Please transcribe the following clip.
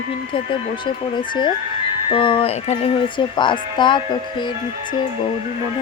Tiffin খেতে বসে পড়েছে। তো এখানে হয়েছে পাস্তা, তো খেয়ে নিচ্ছে বৌদি মনে।